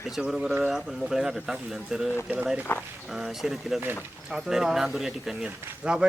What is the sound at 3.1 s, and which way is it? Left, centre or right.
Speech, centre.